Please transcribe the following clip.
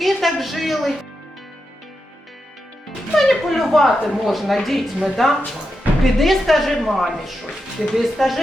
Так жили. Маніпулювати можна дітьми, да? Піди скажи мамі щось, піди скажи.